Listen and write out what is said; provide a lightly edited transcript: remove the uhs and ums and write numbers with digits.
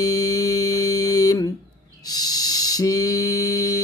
শিম।